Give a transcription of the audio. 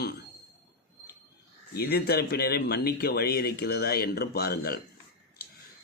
எதிர்த்தரப்பினரை மன்னிக்க வழி இருக்கிறதா என்று பாருங்கள்.